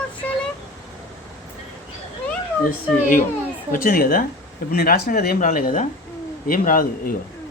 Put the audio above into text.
SC. ఇగో వచ్చింది కదా. ఇప్పుడు నేను రాసిన కదా, ఏం రాలే కదా, ఏం రాదు. ఇగో.